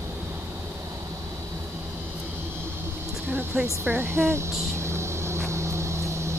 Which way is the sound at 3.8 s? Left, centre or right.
Right.